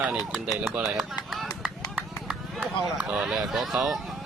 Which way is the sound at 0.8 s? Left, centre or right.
Centre.